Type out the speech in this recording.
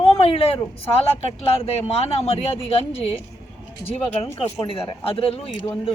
ಮಹಿಳೆಯರು ಸಾಲ ಕಟ್ಟಲಾರ್ದೆ ಮಾನ ಮರ್ಯಾದೆಗೆ ಅಂಜಿ ಜೀವಗಳನ್ನು ಕಳ್ಕೊಂಡಿದ್ದಾರೆ. ಅದರಲ್ಲೂ ಇದೊಂದು.